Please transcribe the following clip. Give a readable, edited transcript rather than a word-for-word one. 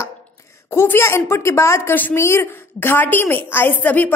खुफिया इनपुट के बाद कश्मीर घाटी में आए सभी।